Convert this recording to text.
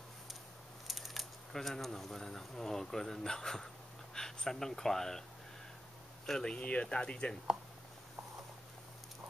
过山洞怎么过山洞？哦，过山洞，山洞垮了。2012大地震。